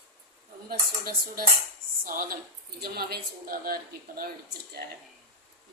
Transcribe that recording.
ரொம்ப சுட சுட சாதம். நிஜமாகவே சூடாக தான் இருக்குது. இப்போ தான் வடிச்சிருக்கேன்.